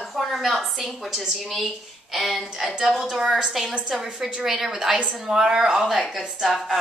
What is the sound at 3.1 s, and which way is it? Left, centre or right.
A woman's voice, centre.